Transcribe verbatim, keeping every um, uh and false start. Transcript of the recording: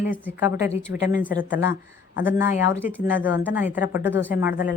ಸಿಕ್ಕಾಪಟ್ಟೆ rich vitamins ಇರುತ್ತಲ್ಲ, ಅದನ್ನು ಯಾವ ರೀತಿ ತಿನ್ನೋದು ಅಂತ ನಾನು ಈ ಥರ ಪಡ್ಡು ದೋಸೆ ಮಾಡ್ದಲೆಲ್ಲ.